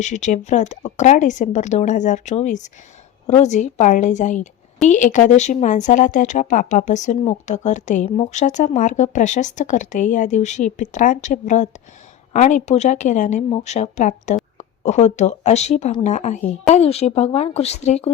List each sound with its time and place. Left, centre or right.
0.0 s speech: left